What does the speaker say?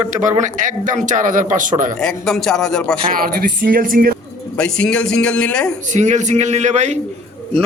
করতে পারবো না, একদম 4500 টাকা। একদম 4500। হ্যাঁ, আর যদি সিঙ্গেল সিঙ্গেল ভাই, সিঙ্গেল সিঙ্গেল নিলে? সিঙ্গেল সিঙ্গেল নিলে ভাই।